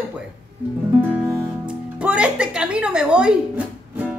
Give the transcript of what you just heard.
Pues. Por este camino me voy.